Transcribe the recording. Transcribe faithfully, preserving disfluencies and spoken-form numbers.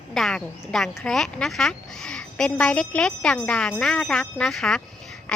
ด่างด่างแคระนะคะ เป็นใบเล็กๆ ด่างๆ น่ารักนะคะ